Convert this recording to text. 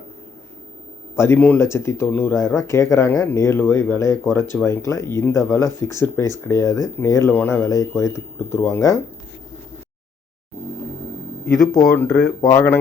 13,90,000 ரூபா கேட்குறாங்க. நேரில் போய் விலையை குறைச்சி வாங்கிக்கலாம். இந்த விலை ஃபிக்ஸ்டு ப்ரைஸ் கிடையாது. நேரில் போனால் விலையை குறைத்து கொடுத்துருவாங்க. இது போன்று வாகனங்கள்.